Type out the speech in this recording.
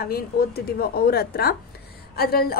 ನಾವೇನು ಓದ್ತಿದ್ದೀವೋ ಅವ್ರ ಹತ್ರ. ಅದರಲ್ಲಿ.